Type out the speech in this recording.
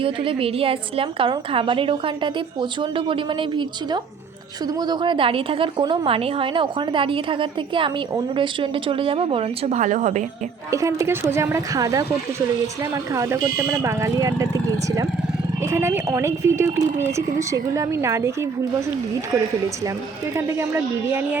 তুলে বেরিয়ে আসছিলাম, কারণ খাবারের ওখানটাতে প্রচণ্ড পরিমাণে ভিড় ছিল। শুধুমাত্র ওখানে দাঁড়িয়ে থাকার কোনো মানে হয় না। ওখানে দাঁড়িয়ে থাকার থেকে আমি অন্য রেস্টুরেন্টে চলে যাব, বরঞ্চ ভালো হবে। এখান থেকে সোজা আমরা খাওয়া দাওয়া করতে চলে গেছিলাম। আর খাওয়া দাওয়া করতে আমরা বাঙালি আড্ডাতে গিয়েছিলাম। এখানে আমি অনেক ভিডিও ক্লিপ নিয়েছি, কিন্তু সেগুলো আমি না দেখেই ভুলবশত ডিলিট করে ফেলেছিলাম। তো এখান থেকে আমরা বিরিয়ানি।